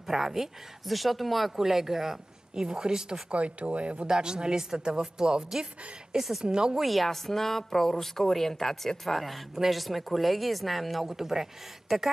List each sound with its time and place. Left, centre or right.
0.0 s speech: centre
3.3 s speech: right
4.1 s speech: centre
6.1 s speech: centre
6.4 s speech: centre
6.8 s a woman's voice: centre